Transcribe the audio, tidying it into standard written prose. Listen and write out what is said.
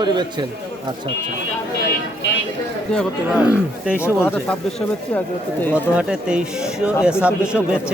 করে বেচছেন। আচ্ছা আচ্ছা, 2300 বলছে। 2600 বেচছি, আজকে। গত হাটে 2300, 2600 বেচছে।